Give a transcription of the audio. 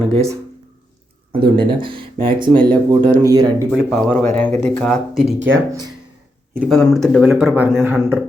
Guys. അതുകൊണ്ട് തന്നെ maximum എല്ലാ കൂട്ടുകാരും ഈ ഒരു അടിപൊളി പവർ വരാൻ കരുതി കാത്തിരിക്കുക. ഇതിപ്പോൾ നമ്മുടെ ഡെവലപ്പർ പറഞ്ഞത് 100.